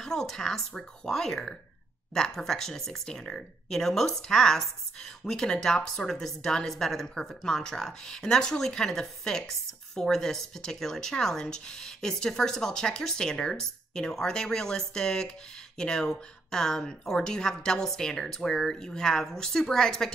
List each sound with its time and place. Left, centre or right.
0.0 s speech: centre